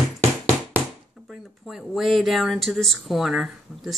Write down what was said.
I'll bring the point way down into this corner.